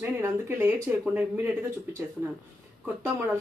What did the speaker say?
నేను అందుకే లేట్ చేయకుండా ఇమ్మీడియట్గా చూపించేస్తున్నాను. కొత్త మోడల్స్.